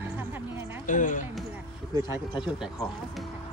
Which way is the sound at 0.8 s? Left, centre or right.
Left.